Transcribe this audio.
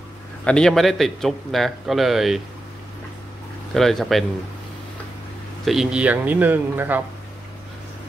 อันนี้ยังไม่ได้ติดจุ๊บนะ ก็เลยจะเป็น จะเอียงๆนิดนึงนะครับ